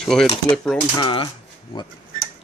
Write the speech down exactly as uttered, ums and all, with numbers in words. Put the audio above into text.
Go ahead and flip her on high. What?